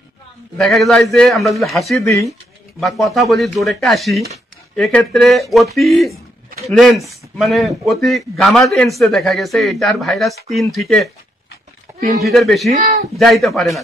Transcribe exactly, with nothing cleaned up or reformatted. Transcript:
দেখা যায় যে আমরা যদি হাসি দিই বা কথা বলি, জোরে কাশি, এক্ষেত্রে অতি লেন্স মানে অতি গামা লেন্সে দেখা গেছে এটার ভাইরাস তিন ফিটে তিন ফিটের বেশি যাইতে পারে না।